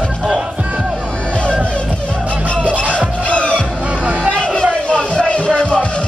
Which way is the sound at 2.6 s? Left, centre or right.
Right.